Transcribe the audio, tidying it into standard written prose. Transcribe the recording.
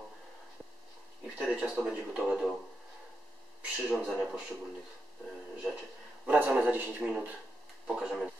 I wtedy ciasto będzie gotowe do przyrządzania poszczególnych rzeczy. Wracamy za 10 minut, pokażemy.